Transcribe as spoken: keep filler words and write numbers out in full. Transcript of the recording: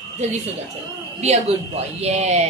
जल्दी सो जाओ, चलो, be a good boy. Yes.